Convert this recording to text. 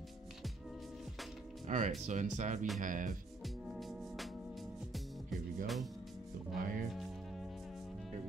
Alright, so inside we have, here we go, the wire. Here we